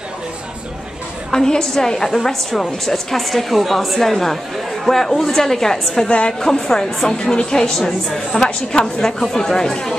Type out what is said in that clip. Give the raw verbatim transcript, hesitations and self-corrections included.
I'm here today at the restaurant at Casa Decor, Barcelona, where all the delegates for their conference on communications have actually come for their coffee break.